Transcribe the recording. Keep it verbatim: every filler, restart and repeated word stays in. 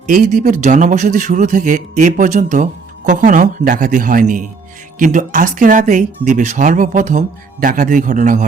এই দ্বীপের জনবসতি শুরু থেকে এ পর্যন্ত কখনো ডাকাতি হয়নি, কিন্তু আজকে রাতেই দ্বীপে সর্বপ্রথম ডাকাতির ঘটনা ঘটে।